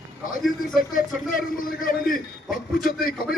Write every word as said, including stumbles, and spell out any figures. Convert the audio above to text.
ராஜேந்திர சர்க்கார் சொன்னார் என்பதற்காக வேண்டி வக்பு சொத்தை கபலி.